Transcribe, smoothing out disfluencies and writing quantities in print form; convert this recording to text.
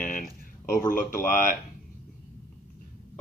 And overlooked a lot.